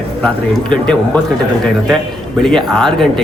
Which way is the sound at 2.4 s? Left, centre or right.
Centre.